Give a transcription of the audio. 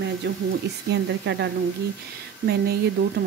मैं जो हूँ इसके अंदर क्या डालूँगी, मैंने ये 2 टमाटर।